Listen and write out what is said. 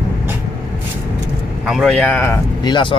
हाम्रो यहाँ लीला सर।